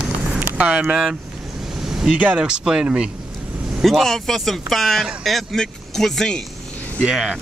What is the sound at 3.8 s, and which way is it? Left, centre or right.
Speech, centre.